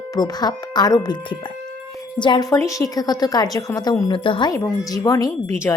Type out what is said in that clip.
প্রভাব আরও বৃদ্ধি পায়, যার ফলে শিক্ষাগত কার্যক্ষমতা উন্নত হয় এবং জীবনে বিজয়।